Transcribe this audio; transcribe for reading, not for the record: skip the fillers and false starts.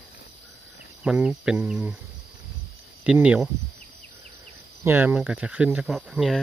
มันเป็นดินเหนียว หญ้ามันก็จะขึ้นเฉพาะหญ้า